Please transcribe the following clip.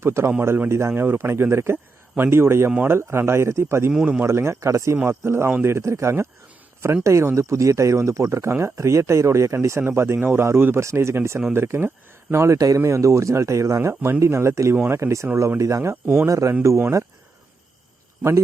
Putra model வண்டி தாங்க விற்பனைக்கு வந்திருக்கு. வண்டியுடைய மாடல் 2013 மாடலுங்க. கடைசி மாதத்தில் தான் வந்து எடுத்திருக்காங்க. ஃப்ரண்ட் டயர் வந்து புதிய டயர் வந்து போட்டிருக்காங்க. ரியர் டயருடைய கண்டிஷன் பார்த்தீங்கன்னா ஒரு 60% கண்டிஷன் வந்துருக்குங்க. நாலு டயருமே வந்து ஒரிஜினல் டயர் தாங்க. வண்டி நல்ல தெளிவான கண்டிஷன் உள்ள வண்டி தாங்க. ஓனர் ரெண்டு ஓனர். வண்டி.